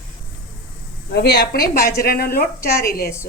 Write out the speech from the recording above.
હવે આપણે બાજરાનો લોટ ચારી લેશું.